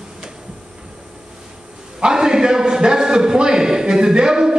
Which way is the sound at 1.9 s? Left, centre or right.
Right.